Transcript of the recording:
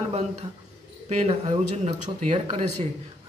બાંધતા પહેલાં આયોજન નકશો તૈયાર કરે છે.